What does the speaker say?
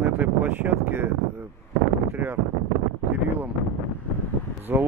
На этой площадке патриарх Кириллом.